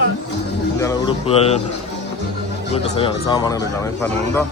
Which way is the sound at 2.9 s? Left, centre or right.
Centre.